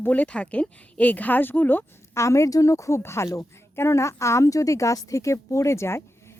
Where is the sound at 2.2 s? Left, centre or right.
Left.